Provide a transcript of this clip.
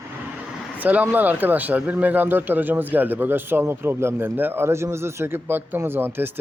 Selamlar arkadaşlar. Bir Megane 4 aracımız geldi. Bagaj su alma problemlerinde. Aracımızı söküp baktığımız zaman test